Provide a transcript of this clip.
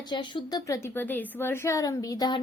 शुद्ध प्रतिपदेस वर्षारंभी.